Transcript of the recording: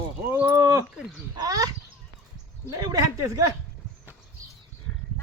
हो, लय एवढे हाणतेस ग.